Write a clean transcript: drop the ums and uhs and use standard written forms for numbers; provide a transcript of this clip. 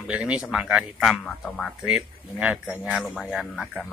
Ambil ini semangka hitam atau Madrid. Ini harganya lumayan agak.